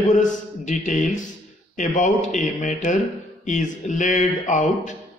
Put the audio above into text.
Rigorous details about a matter is laid out.